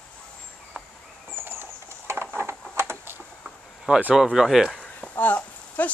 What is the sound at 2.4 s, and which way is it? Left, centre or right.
Typing, right.